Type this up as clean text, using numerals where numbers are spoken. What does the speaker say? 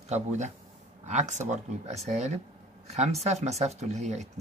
طب وده عكس برضو، يبقى سالب 5 في مسافته اللي هي 2.